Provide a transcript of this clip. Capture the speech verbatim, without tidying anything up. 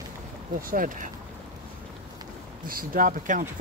As I said, this is Derby County.